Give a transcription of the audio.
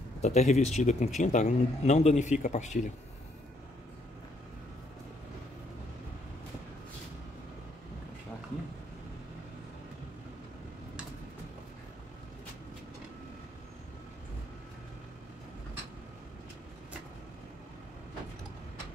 Tá até revestida com tinta, não danifica a pastilha. Vou fechar aqui.